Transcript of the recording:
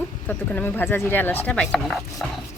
ততক্ষণ আমি ভাজা জিরা এলাচটা বাইটে নিই।